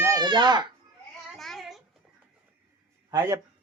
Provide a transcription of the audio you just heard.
రోజా, hi చెప్పు.